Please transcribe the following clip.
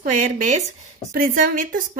Square base, prism with.